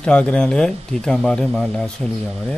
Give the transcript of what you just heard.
Histogram လည်းဒီ Canva ထဲမှာလာဆွဲလို့ရပါတယ်။